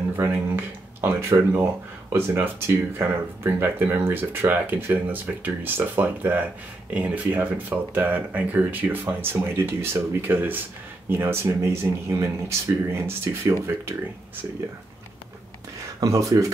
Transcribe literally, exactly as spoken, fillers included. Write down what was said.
Running on the treadmill was enough to kind of bring back the memories of track and feeling those victories, stuff like that. And if you haven't felt that, I encourage you to find some way to do so, because, you know, it's an amazing human experience to feel victory. So yeah. Um, hopefully we've